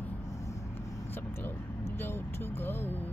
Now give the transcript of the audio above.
Summer glow to go.